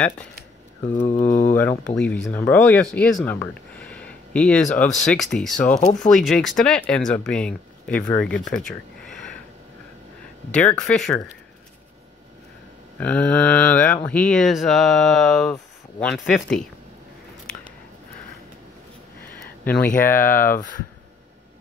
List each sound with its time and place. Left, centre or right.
1.0 s speech: left
1.5 s speech: centre
10.5 s speech: centre
13.0 s speech: centre
19.9 s speech: left